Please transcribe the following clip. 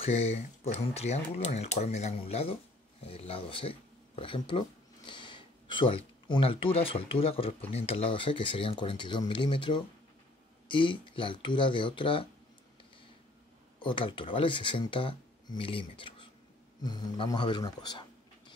Pues un triángulo en el cual me dan un lado, el lado C, por ejemplo, su altura correspondiente al lado C, que serían 42 milímetros, y la altura de otra altura, ¿vale? 60 milímetros. Vamos a ver una cosa.